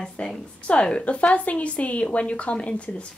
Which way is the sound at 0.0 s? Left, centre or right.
Left.